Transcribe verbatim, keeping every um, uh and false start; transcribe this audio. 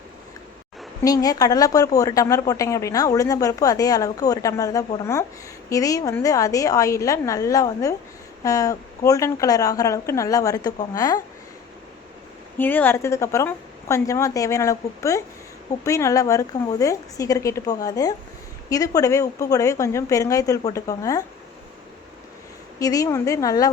நீங்கள் கடலைப்பருப்பு ஒரு டம்ளர் போட்டிங்க அப்படின்னா உளுந்தம்பருப்பு அதே அளவுக்கு ஒரு டம்ளர் தான் போடணும். இதையும் வந்து அதே ஆயிலில் நல்லா வந்து கோல்டன் கலர் ஆகிற அளவுக்கு நல்லா வறுத்துக்கோங்க. இது வறுத்ததுக்கப்புறம் கொஞ்சமாக தேவையான அளவுக்கு உப்பு, உப்பையும் நல்லா வறுக்கும் போது சீக்கிரம் கெட்டு போகாது. இது கூடவே உப்பு கூடவே கொஞ்சம் பெருங்காயத்தூள் போட்டுக்கோங்க. இதையும் வந்து நல்லா.